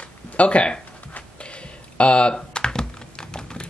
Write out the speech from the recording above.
Okay.